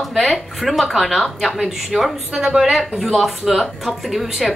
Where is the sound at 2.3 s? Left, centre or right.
Centre.